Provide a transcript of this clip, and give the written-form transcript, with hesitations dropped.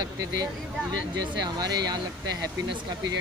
लगते थे, जैसे हमारे यहाँ लगता है हैप्पीनेस का पीरियड।